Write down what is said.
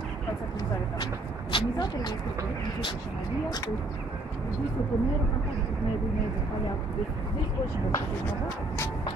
В концертном зале там организаторы, вот мечеть Шамалия, то есть здесь open air проходит, вот на этих полях. Здесь очень большой работа.